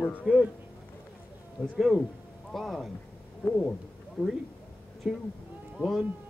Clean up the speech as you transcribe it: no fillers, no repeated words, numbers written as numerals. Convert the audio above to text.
Looks good. Let's go. 5, 4, 3, 2, 1.